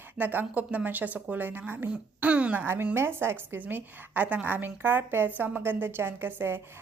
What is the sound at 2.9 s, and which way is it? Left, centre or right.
A woman's voice, right.